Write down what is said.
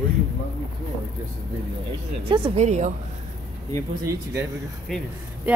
Were you vlogging too, or just a video? Just a video. You can post on YouTube, guys. We're famous. Yeah.